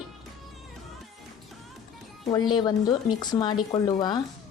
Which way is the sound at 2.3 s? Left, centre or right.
Centre.